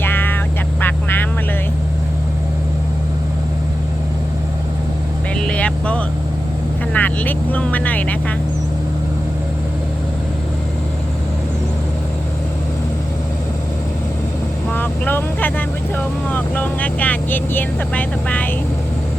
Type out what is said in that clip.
ยาวจากปากน้ำมาเลย เป็นเรือโป๊ะ ขนาดเล็กลงมาหน่อยนะคะ หมอกลงค่ะท่านผู้ชมหมอกลงอากาศเย็นๆ สบายๆ